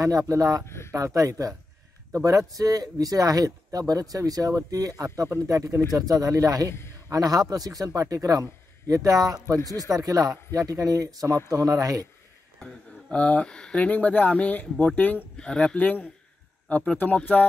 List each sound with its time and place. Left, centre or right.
0.3 s speech: right
0.7 s a sound: left
0.9 s speech: right
12.5 s speech: centre